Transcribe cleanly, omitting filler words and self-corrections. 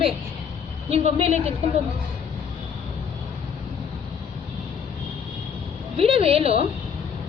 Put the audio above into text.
ನಿನ್ ಬೊಂಬೆ ಎಲ್ಲ ಎತ್ಕೊಂಬೋಗು ಬಿಡು ವೇಲು.